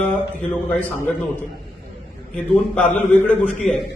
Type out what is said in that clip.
हे लोक काही सांगत नव्हते. हे दोन पॅरलल वेगवेगळ्या गोष्टी आहेत.